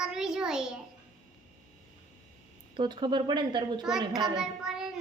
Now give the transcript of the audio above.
કરવી જોઈએ. તો જ ખબર પડે ને તરબૂચ કોને તો જ ભાવે. ખબર પડે.